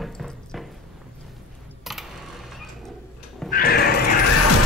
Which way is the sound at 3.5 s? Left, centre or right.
Left.